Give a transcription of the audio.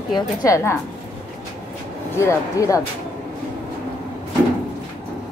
Okay okay, चल. हाँ, जिरप जिरप.